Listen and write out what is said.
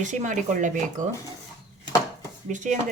ಬಿಸಿ ಮಾಡಿಕೊಳ್ಳಬೇಕು. ಬಿಸಿ ಅಂದರೆ.